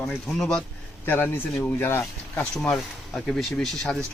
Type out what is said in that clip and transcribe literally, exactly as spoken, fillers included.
অনেক ধন্যবাদ যারা নিয়েছেন এবং যারা কাস্টমারকে বেশি বেশি সাজেস্ট।